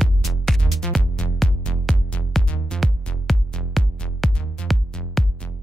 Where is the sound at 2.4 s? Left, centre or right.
Left.